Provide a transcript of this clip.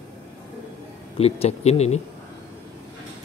Klik check in ini.